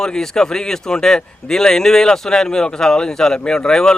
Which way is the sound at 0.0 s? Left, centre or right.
Centre.